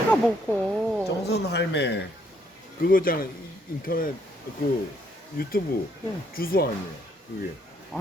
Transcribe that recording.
가 뭐고. 정선 할매 그거잖아. 인터넷 그 유튜브 주소 아니에요, 그게.